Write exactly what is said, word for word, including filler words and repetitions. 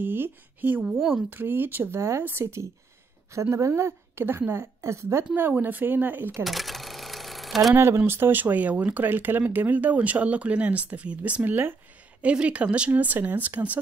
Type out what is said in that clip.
He won't reach the city. خدنا بالنا كده؟ إحنا اثبتنا ونفينا الكلام. تعالوا نعلى بالمستوى شوية ونقرأ الكلام الجميل ده، وإن شاء الله كلنا هنستفيد. بسم الله. Every conditional sentence consists.